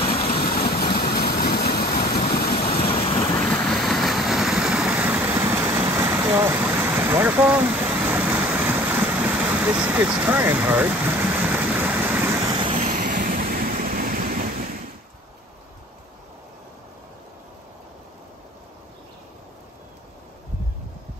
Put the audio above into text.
Well, waterfall, it's trying hard.